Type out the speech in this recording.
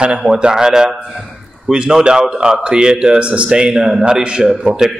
Wa ta'ala, who is no doubt our creator, sustainer, nourisher, protector.